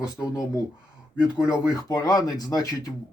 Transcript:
В основному від кульових поранень, значить.